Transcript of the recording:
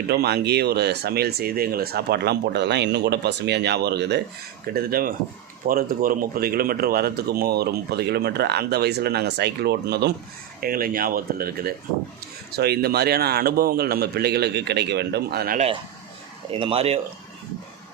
அங்கேயே ஒரு சமையல் செய்து எங்களுக்கு சாப்பாடெலாம் போட்டதெல்லாம் இன்னும் கூட பசுமையாக ஞாபகம் இருக்குது. கிட்டத்தட்ட போகிறதுக்கு ஒரு 30 கிலோமீட்டர், வரத்துக்கு ஒரு 30 கிலோமீட்டர். அந்த வயசில் நாங்கள் சைக்கிள் ஓட்டினதும் எங்களுக்கு ஞாபகத்தில் இருக்குது. ஸோ இந்த மாதிரியான அனுபவங்கள் நம்ம பிள்ளைகளுக்கு கிடைக்க வேண்டும். அதனால் இந்த மாதிரி.